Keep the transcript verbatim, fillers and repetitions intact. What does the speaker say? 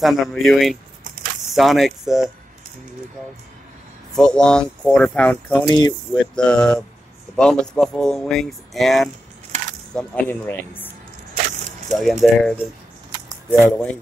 Time I'm reviewing Sonic's uh, foot long, quarter pound coney with the, the boneless buffalo wings and some onion rings. So again, there, the, there are the wings.